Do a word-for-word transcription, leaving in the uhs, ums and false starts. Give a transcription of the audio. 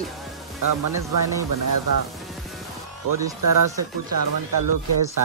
मनीष भाई ने ही बनाया था। और इस तरह से कुछ आर वन का लुक है।